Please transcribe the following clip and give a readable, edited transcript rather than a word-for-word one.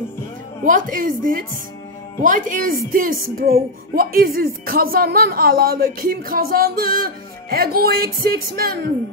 What is this? What is this, bro? What is this? Kazanan alanı. Kim kazandı? Ego XX Man.